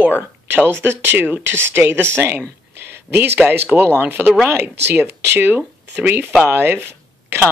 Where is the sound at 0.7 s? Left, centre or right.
Right.